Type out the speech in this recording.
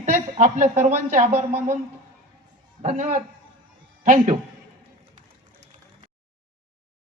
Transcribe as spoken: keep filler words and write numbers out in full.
इथेच आपल्या सर्वांचे आभार मानून धन्यवाद. Thank you.